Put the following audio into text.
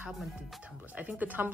How many did the tumblers? I think the